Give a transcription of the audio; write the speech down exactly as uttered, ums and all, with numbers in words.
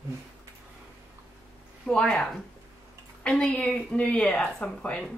Well, I am. In the new year at some point.